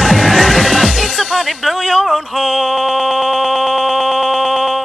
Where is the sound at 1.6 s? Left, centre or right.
Centre.